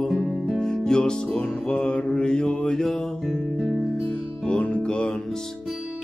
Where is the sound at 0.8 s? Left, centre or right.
Centre.